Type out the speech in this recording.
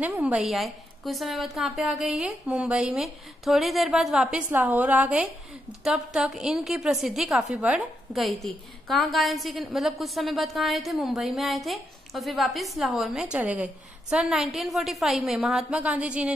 मुंबई आए। कुछ समय बाद कहाँ पे आ गए ये? मुंबई में। थोड़ी देर बाद वापस लाहौर आ गए। तब तक इनकी प्रसिद्धि काफी बढ़ गई थी। कहाँ गांधी, मतलब कुछ समय बाद कहाँ आए थे? मुंबई में आए थे और फिर वापस लाहौर में चले गए। सन 1945 में महात्मा गांधी जी ने।